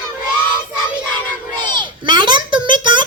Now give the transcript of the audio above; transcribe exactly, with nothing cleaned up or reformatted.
Madam, तुम्ही काय?